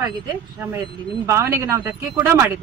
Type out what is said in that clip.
ಆಗಿದೆ, ಕ್ಷಮೆ ಇರಲಿ. ನಿಮ್ಮ ಭಾವನೆಗೆ ನಾವು ಧಕ್ಕೆ ಕೂಡ ಮಾಡಿದ್ವಿ.